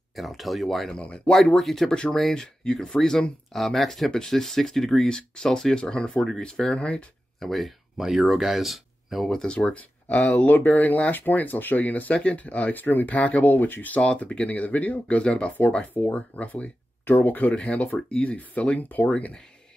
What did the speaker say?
And I'll tell you why in a moment. Wide working temperature range, you can freeze them. Max temperature is 60 degrees Celsius or 104 degrees Fahrenheit. That way my Euro guys know what this works. Load-bearing lash points, I'll show you in a second. Extremely packable, which you saw at the beginning of the video. Goes down about 4 by 4 roughly. Durable coated handle for easy filling, pouring, and